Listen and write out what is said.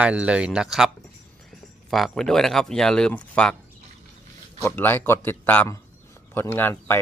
เลยนะครับ ฝากไว้ด้วยนะครับ อย่าลืมฝาก กดไลค์กดติดตาม ผลงานไป